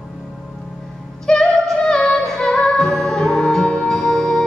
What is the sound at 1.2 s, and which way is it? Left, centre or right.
Music, centre.